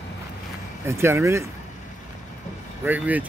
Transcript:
And 10 a minute, right rear.